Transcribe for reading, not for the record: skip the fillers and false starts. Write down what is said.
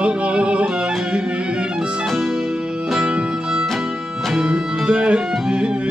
ise. Gül.